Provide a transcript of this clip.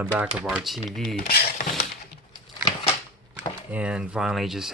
The back of our TV, and finally just